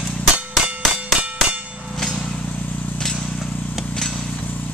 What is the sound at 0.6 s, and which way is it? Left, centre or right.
Clang, right.